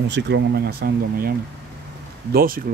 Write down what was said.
Un ciclón amenazando a Miami. Dos ciclones.